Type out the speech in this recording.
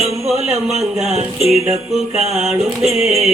പോലെ മങ്ക കിടപ്പു കാണുന്നേ.